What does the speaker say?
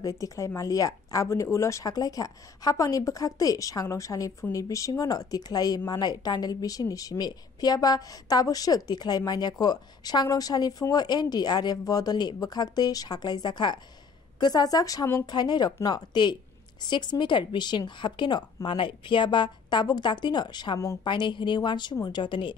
Tikhlai manliya. Aboni ulo saklaikha hapangni bwkhaktwi sangrongsalni phungni bisingono tikhlai manai tunnel bisingni simi, phiyaba tabukshwk tikhlai manyakho. Sangrongsalni phungo NDRF bodolni bwkhaktwi saklaijakha kwchajak samung khlainairokno tei 6 meter bising hapkeno manai, phiyaba tabuk daktino samung painai hwnwi uansukmung jotoni.